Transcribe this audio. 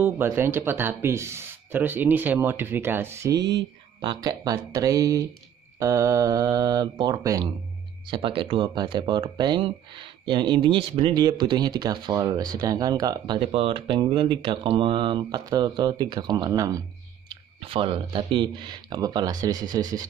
Baterainya cepat habis. Terus ini saya modifikasi pakai baterai power bank. Saya pakai dua baterai power bank yang intinya sebenarnya dia butuhnya 3 volt, sedangkan kalau baterai power bank itu kan 3,4 atau 3,6 volt, tapi nggak apa-apa lah, selisih-selisih.